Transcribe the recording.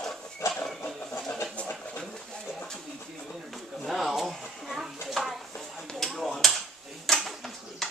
Now, Now, keep going.